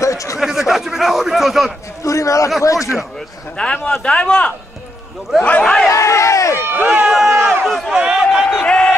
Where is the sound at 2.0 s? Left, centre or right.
Left.